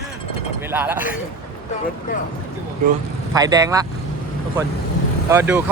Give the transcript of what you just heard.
จะหมดเวลาแล้ว ดูไฟแดงละทุกคน ดู